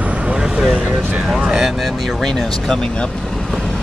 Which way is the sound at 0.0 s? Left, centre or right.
Right.